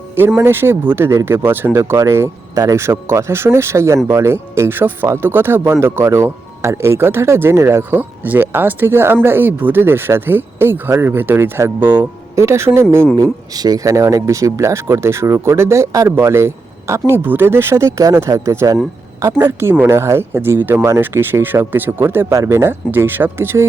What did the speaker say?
এর মানে সে ভূতেদেরকে পছন্দ করে। তার এইসব কথা শুনে সাইয়ান বলে, এইসব ফালতু কথা বন্ধ করো, আর এই কথাটা জেনে রাখো যে আজ থেকে আমরা এই ভূতেদের সাথে এই ঘরের ভেতরই থাকবো। এটা শুনে মিং মিং সেখানে অনেক বেশি ব্লাশ করতে শুরু করে দেয় আর বলে, আপনি ভূতেদের সাথে কেন থাকতে চান? আপনার কি মনে হয় জীবিত মানুষ কি সেই সব কিছু করতে পারবে না যেই সব কিছু এই